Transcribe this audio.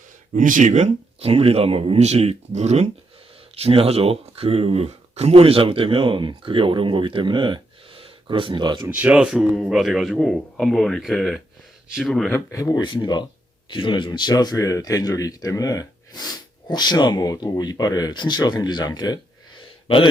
음식은 국물이나 뭐 음식 물은 중요하죠. 그 근본이 잘못되면 그게 어려운 거기 때문에 그렇습니다. 좀 지하수가 돼가지고 한번 이렇게 시도를 해보고 있습니다. 기존에 좀 지하수에 대인 적이 있기 때문에 혹시나 뭐 또 이빨에 충치가 생기지 않게, 만약.